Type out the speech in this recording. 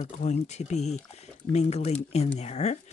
Going to be mingling in there.